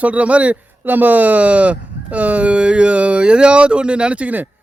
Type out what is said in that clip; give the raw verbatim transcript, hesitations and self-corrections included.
சொல்கிற மாதிரி நம்ம அஹ், எதையாவது ஒன்று நினச்சிக்கின்னு.